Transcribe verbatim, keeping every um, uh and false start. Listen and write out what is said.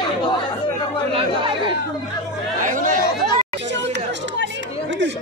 उत्कृष्ट.